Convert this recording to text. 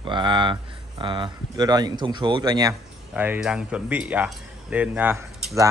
Và đưa ra những thông số cho anh em. Đây đang chuẩn bị lên giá.